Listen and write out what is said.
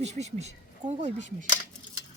Pişmiş. Koy koy pişmiş.